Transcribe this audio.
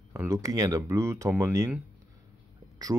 I'm looking at the blue tourmaline through